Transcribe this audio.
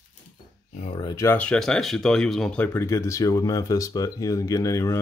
All right, Josh Jackson. I actually thought he was going to play pretty good this year with Memphis, but he isn't getting any run.